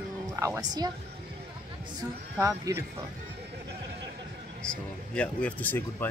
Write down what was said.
Hours here. Super beautiful. So yeah, we have to say goodbye.